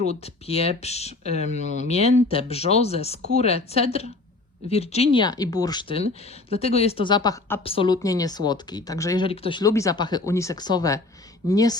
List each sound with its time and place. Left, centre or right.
0.1 s speech: left